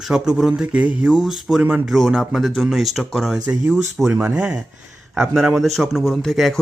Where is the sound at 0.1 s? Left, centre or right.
Centre.